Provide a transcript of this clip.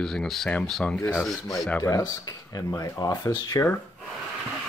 Using a Samsung S7. This is my desk and my office chair.